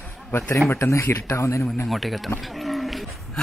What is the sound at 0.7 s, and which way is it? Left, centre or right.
Speech, left.